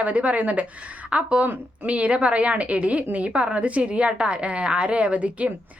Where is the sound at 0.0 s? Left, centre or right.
Right.